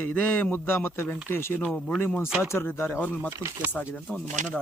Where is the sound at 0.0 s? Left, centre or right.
Left.